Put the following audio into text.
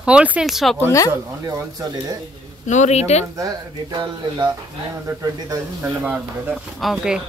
Wholesale ಶಾಪುங்க. Only wholesale ಇದೆ. No retail. Retail ಇಲ್ಲ. ನೀವು ಒಂದು 20,000 ಮೇಲೆ ಮಾಡ್ಬಿಡುತ್ತೆ. ಓಕೆ.